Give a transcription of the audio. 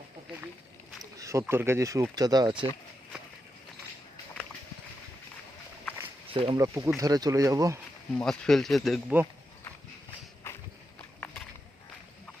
70 KG রূপচাঁদা আছে। সে আমরা পুকুর ধারে চলে যাব, মাছ ফেলছে দেখব।